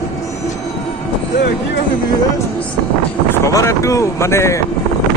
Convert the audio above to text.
সবার একটু মানে।